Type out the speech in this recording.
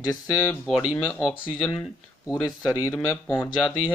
जिससे बॉडी में ऑक्सीजन पूरे शरीर में पहुंच जाती है।